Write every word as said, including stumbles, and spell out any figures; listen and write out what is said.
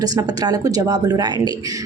ప్రశ్నపత్రాలకు జవాబులు రాయండి.